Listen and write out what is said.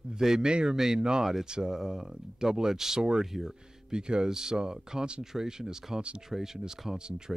They may or may not. It's a double-edged sword here because concentration is concentration is concentration.